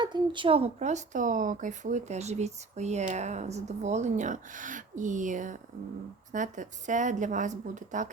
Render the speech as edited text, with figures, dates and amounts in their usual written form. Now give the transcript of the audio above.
Нічого, просто кайфуйте, живіть своє задоволення і, знаєте, все для вас буде так.